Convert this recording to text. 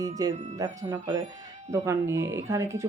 যে দেখাশোনা করে দোকান নিয়ে। এখানে কিছু।